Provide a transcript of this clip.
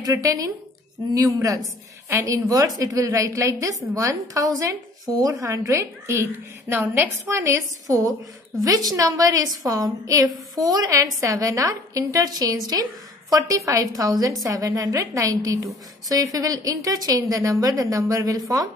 Written in numerals, and in words it will write like this, 1408. Now next one is 4. Which number is formed if 4 and 7 are interchanged in 45,792? So if we will interchange the number, the number will form.